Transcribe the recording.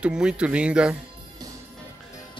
Muito linda.